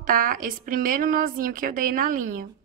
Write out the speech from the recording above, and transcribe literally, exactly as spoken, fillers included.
Tá? Esse primeiro nozinho que eu dei na linha.